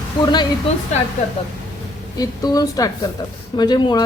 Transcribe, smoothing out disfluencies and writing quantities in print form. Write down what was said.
पूर्ण इथून स्टार्ट करतात, इथून स्टार्ट करतात, म्हणजे मुळात.